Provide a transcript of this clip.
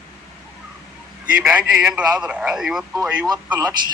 ಈ ಬ್ಯಾಂಕಿಗೆ ಏನ್ರ ಆದ್ರ ಇವತ್ತು 50 ಲಕ್ಷ.